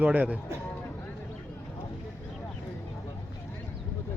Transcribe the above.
जोड्या आहेत.